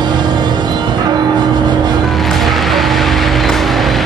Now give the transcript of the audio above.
(no speech)